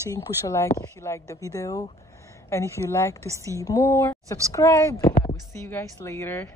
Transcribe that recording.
Push a like if you like the video, and if you like to see more, subscribe, and I will see you guys later.